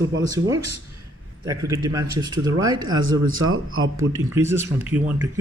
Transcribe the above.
Policy works. The aggregate demand shifts to the right. As a result, output increases from Q1 to